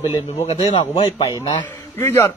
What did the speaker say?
ไปเล่นเป็นพวกกระเทยนอกกูไม่ให้ไปนะ คือยอด